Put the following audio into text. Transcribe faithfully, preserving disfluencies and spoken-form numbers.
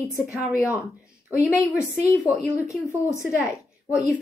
To carry on. Or you may receive what you're looking for today, what you've